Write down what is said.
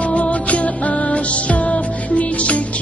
اشرف.